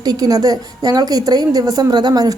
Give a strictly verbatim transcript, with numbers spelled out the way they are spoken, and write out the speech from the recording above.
അനുഷ്ഠിക്കുന്നത്. ഞങ്ങൾക്ക് ഇത്രയും ദിവസം വ്രതം.